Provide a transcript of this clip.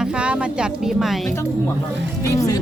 นะคะมาจัดปีใหม่ ไม่ต้องห่วงหรอกรีบซื้อ